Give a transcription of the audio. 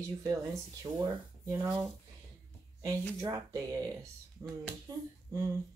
You feel insecure, you know, and you drop their ass.